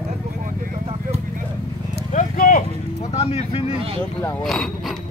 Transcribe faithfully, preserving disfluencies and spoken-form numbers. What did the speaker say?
Let's go. Water me finish. No plan well.